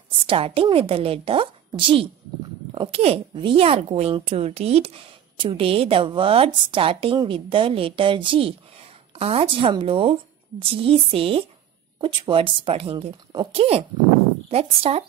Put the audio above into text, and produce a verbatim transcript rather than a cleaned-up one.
starting with the letter G. Okay, we are going to read today the word starting with the letter G. आज हम लोग G से कुछ words पढ़ेंगे। Okay, let's start.